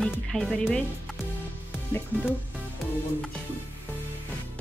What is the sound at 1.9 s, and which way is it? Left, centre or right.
Speech, left.